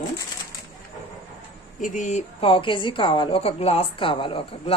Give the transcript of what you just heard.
ఇది పావు కేజీ కావాలి, ఒక గ్లాస్ కావాలి. ఒక గ్లాస్.